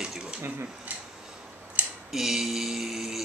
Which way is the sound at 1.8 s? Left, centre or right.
Right.